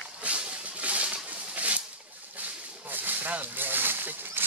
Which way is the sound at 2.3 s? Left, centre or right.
Right.